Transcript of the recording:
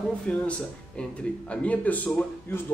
Confiança entre a minha pessoa e os